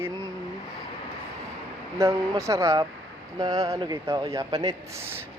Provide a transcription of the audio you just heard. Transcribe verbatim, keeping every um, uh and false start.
Ng masarap na ano gito, Japanese.